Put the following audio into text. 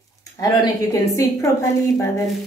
I don't know if you can see properly, but then.